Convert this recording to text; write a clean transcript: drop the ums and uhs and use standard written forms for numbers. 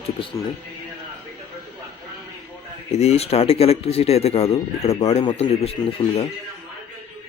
చూపిస్తుంది. ఇది static electricity అయితే కాదు, ఇక్కడ బాడీ మొత్తం చూపిస్తుంది ఫుల్గా.